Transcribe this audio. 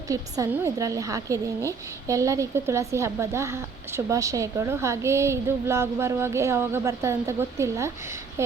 ಕ್ಲಿಪ್ಸನ್ನು ಇದರಲ್ಲಿ ಹಾಕಿದ್ದೀನಿ. ಎಲ್ಲರಿಗೂ ತುಳಸಿ ಹಬ್ಬದ ಶುಭಾಶಯಗಳು. ಹಾಗೆಯೇ ಇದು ವ್ಲಾಗ್ ಬರುವಾಗ ಯಾವಾಗ ಬರ್ತದಂತ ಗೊತ್ತಿಲ್ಲ.